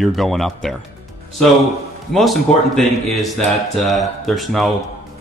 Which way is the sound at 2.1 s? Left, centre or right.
Centre.